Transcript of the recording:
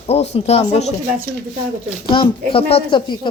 Sen Olsun, tamam, boş ver. götür, ben şimdi dükkana götürürüm. Tamam, kapat kapıyı.